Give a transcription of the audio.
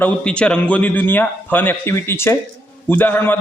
પ્રવૃત્તિ છે રંગોની દુનિયા, ફન એક્ટિવિટી છે. ઉદાહરણમાં.